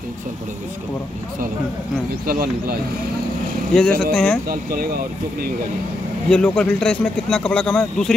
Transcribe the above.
एक साल पड़ेगा इसका, एक साल बाद निकला है। ये देख सकते हैं, एक साल चलेगा और चोक नहीं होगा। ये लोकल फिल्टर है, इसमें कितना कपड़ा कम है। दूसरी।